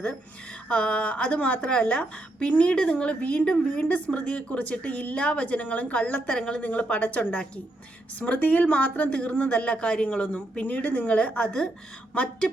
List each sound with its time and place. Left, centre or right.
0.7 s a woman's voice: left
6.2 s a woman's voice: centre